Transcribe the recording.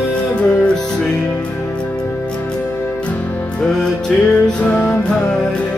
Never see the tears I'm hiding.